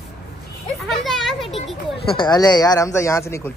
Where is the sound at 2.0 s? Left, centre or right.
Centre.